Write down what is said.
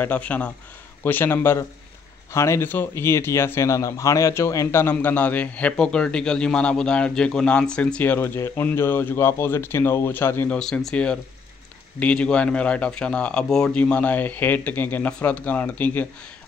Right option آ. Question number هاڻي ڏسو، هي ٿي ويا سينانم. هاڻي اچو اينٽانم ڪنداسين. هيپوڪرٽيڪل جي معنيٰ ٻڌائڻ، جيڪو نان سنسيئر هجي، ان جو جيڪو اپوزٽ ٿيندو اهو ڇا ٿيندو؟ سنسيئر. ڊي جيڪو آهي هن ۾ رائٽ آپشن آ. ابور جي معنيٰ آهي هيٽ، ڪنهن کي نفرت ڪرڻ، تنهن کي.